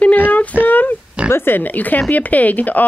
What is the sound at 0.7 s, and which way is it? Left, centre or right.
Pig, left.